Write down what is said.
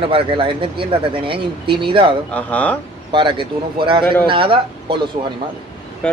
Para que la gente entienda, te tenían intimidado. Ajá. Para que tú no fueras a hacer nada por sus animales.